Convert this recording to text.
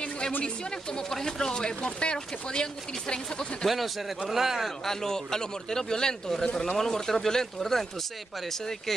Municiones como por ejemplo morteros que podían utilizar en esa concentración. Bueno, se retorna a los morteros violentos, retornamos a los morteros violentos, ¿verdad? Entonces parece de que